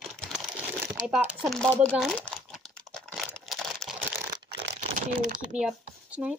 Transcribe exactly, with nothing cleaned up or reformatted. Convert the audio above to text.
I bought some bubble gum to keep me up tonight.